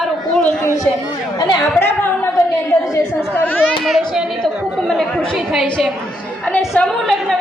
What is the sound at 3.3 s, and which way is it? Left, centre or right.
Speech, left.